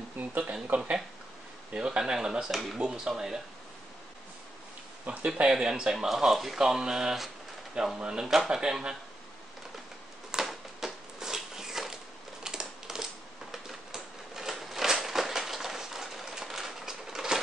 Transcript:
Tất cả những con khác thì có khả năng là nó sẽ bị bung sau này đó. Rồi, tiếp theo thì anh sẽ mở hộp cái con dòng nâng cấp ha các em ha.